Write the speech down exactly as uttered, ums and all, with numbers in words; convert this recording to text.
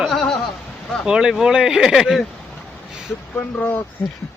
പൊളി പൊളി. ചുപ്പൻ റോക്സ്.